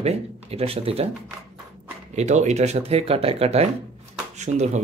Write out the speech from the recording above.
এটার সাথে এটা, এটাও এটার সাথে কাটায় কাটায় সুন্দরভাবে।